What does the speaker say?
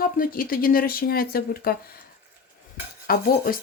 Капнуть, і тоді не розчиняється булька. Або ось.